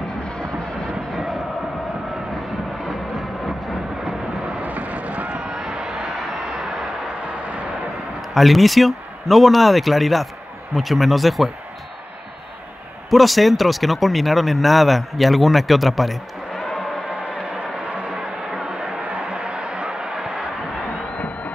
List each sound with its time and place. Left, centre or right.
1.1 s vehicle: centre
2.8 s music: centre
4.6 s vehicle: right
5.5 s a sound: centre
8.2 s speech: centre
13.1 s speech: centre
17.1 s a sound: right